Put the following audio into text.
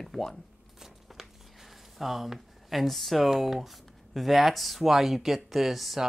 1. And so that's why you get this